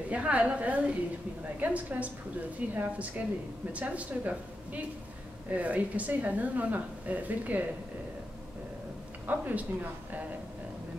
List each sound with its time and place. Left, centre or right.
0.1 s a woman's voice: centre
9.3 s a woman's voice: right